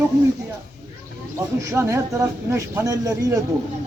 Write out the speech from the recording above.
Yok muydu ya? Bakın şu an her taraf güneş panelleriyle dolu.